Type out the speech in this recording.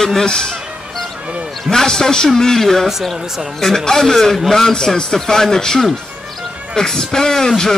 Witness, not social media and other nonsense to find the truth. Expand your